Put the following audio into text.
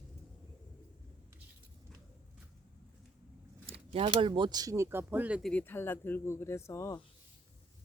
약을 못 치니까 벌레들이 달라들고 그래서.